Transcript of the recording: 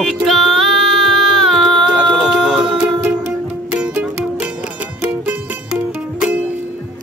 Lagu lugur.